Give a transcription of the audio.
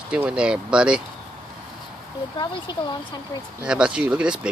Doing there, buddy? It would probably take a long time for it to eat. How about you? Look at this big.